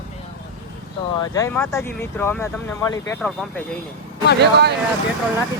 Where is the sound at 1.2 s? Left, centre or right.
Centre.